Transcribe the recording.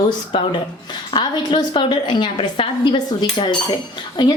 Loss powder. આ weight loss powder અહીંયા આપણે 7 દિવસ સુધી ચાલશે. અહીંયા.